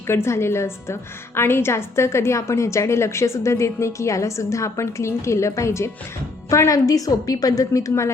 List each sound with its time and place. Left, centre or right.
0.1 s a woman's voice: left